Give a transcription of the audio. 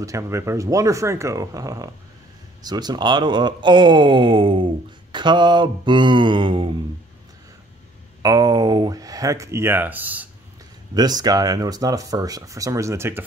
The Tampa Bay players. Wander Franco. So it's an auto up. Oh, kaboom. Oh, heck yes. This guy, I know it's not a first. For some reason, they take the